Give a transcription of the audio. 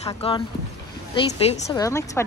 Tag on. These boots are only 20.